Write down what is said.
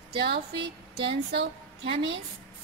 Delphi, Denso, Cummins.